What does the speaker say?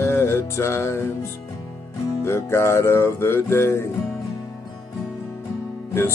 At times, the God of the day is.